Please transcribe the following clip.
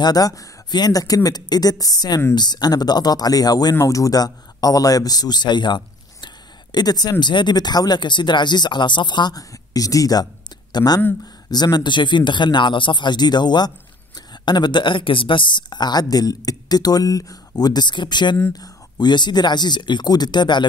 هذا في عندك كلمة edit themes، أنا بدي اضغط عليها. وين موجودة؟ والله يا بسوس هيها edit themes، هذه بتحولك يا سيدي العزيز على صفحة جديدة. تمام، زي ما أنتم شايفين دخلنا على صفحة جديدة. هو أنا بدي أركز بس اعدل ال title وال description، ويا سيدي العزيز الكود التابع.